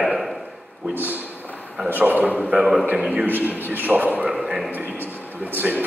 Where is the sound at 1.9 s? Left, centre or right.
Right.